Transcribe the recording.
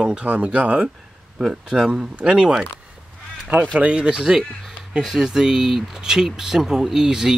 Long time ago, but anyway, hopefully this is it. This is the cheap, simple, easy.